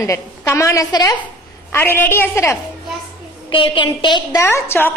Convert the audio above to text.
Come on, Asaraf. Are you ready, Asaraf? Yes. Okay, you can take the chocolate.